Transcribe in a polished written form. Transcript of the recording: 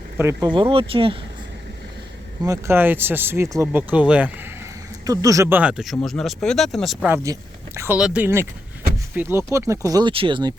При повороті вмикається світло бокове. Тут дуже багато чого можна розповідати. Насправді, холодильник в підлокотнику, величезний.